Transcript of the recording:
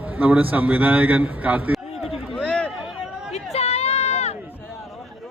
നമ്മുടെ സംവിധായകൻ കാർത്തിക്.